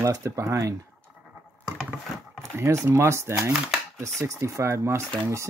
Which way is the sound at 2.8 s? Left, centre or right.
Right.